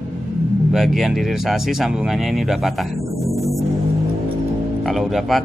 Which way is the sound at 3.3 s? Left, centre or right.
Centre.